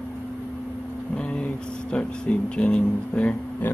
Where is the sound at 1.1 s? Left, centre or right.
Centre.